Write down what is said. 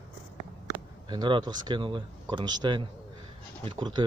Генератор скинули, кронштейн відкрутив.